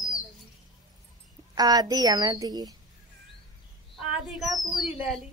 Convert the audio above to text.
आधी हमें दी। आधी का पूरी ले ली।